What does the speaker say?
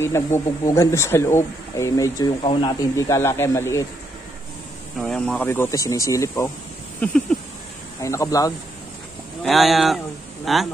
Nagbubugbugan doon sa loob. Eh medyo yung kahon natin hindi kalaki, maliit. No, yung mga kabigote sinisilip oh. Ay naka-vlog. Ayan, ayan. Ha?